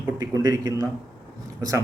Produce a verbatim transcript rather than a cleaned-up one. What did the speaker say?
പൊട്ടിക്കൊണ്ടിരിക്കുന്ന.